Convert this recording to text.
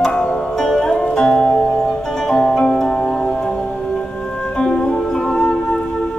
(no speech)